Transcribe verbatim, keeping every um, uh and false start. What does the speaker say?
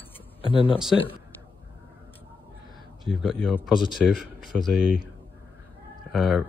And then that's it. So you've got your positive for the uh,